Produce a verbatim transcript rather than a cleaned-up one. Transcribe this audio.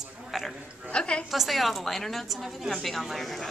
better. Okay. Plus they got all the liner notes and everything. I'm big on liner notes.